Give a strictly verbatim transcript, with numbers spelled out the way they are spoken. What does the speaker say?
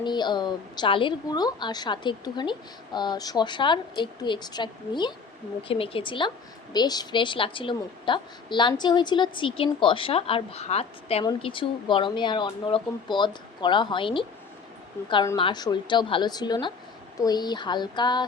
চালের গুঁড়ো আর সাথে একটুখানি শশার একটু এক্সট্রাক্ট নিয়ে মুখে মেখেছিলাম, বেশ ফ্রেশ লাগছিল মুখটা। লাঞ্চে হয়েছিল চিকেন কষা আর ভাত, তেমন কিছু গরমে আর অন্যরকম পদ করা হয়নি, কারণ মার শরীরটাও ভালো ছিল না। তো এই হালকা।